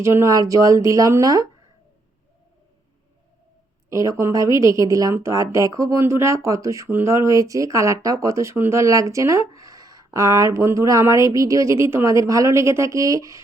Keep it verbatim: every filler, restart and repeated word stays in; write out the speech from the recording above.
জন্য আর জল দিলাম না, এরকমভাবেই রেখে দিলাম। তো আর দেখো বন্ধুরা কত সুন্দর হয়েছে, কালারটাও কত সুন্দর লাগছে না। আর বন্ধুরা আমার এই ভিডিও যদি তোমাদের ভালো লেগে থাকে।